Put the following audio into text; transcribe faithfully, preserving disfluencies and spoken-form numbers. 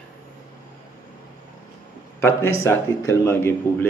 Patnè sa te tèlman gen pwoblèm.